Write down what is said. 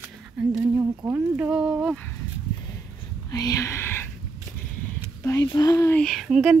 Andun yung condo. Ayan. Bye-bye. Ang ganda.